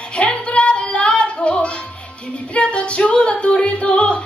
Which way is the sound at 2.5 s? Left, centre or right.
Left.